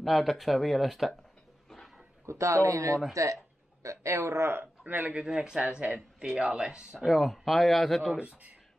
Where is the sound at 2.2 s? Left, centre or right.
Right.